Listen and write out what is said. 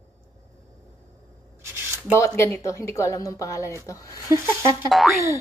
Bawat ganito, hindi ko alam nung pangalan nito.